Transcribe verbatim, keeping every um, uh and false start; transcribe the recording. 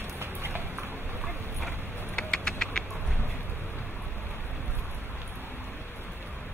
(no speech)